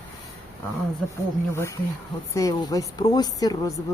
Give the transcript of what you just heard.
Заповнювати оцей увесь простір, розвивати.